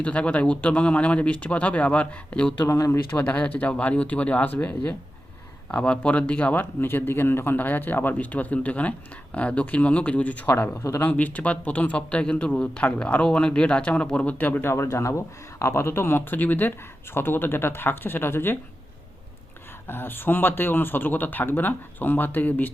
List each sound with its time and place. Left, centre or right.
0.0 s speech: left
2.6 s speech: left
3.1 s speech: left
14.7 s speech: left
15.5 s speech: left
19.9 s speech: left